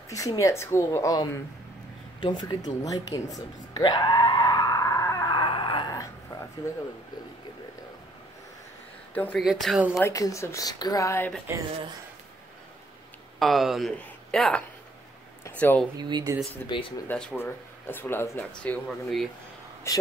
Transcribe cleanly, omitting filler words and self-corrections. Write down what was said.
If you see me at school, don't forget to like and subscribe. I feel like I look really good right now. Don't forget to like and subscribe, and yeah. So we did this to the basement. That's what I was next to. We're gonna be.